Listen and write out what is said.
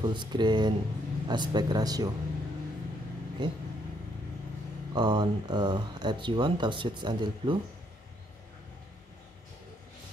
Full screen aspect ratio. Okay, on FG1, tap switch until blue.